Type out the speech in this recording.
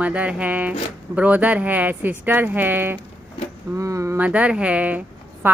Mother है, brother है, sister है, मदर है।